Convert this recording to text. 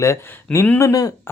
நின்றுன்னு.